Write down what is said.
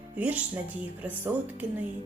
Вірш Надії Красоткіної.